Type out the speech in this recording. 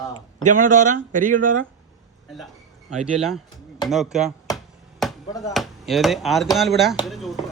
ഇത് നമ്മളെ Dora, Periya Dora ആയിട്ടില്ല. എന്നാ വെക്കുക? ഏത് ആർക്ക് നാല് ഇവിടെ?